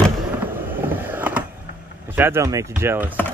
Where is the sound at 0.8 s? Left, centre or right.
Centre.